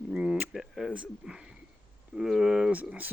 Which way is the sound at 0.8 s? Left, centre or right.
Centre.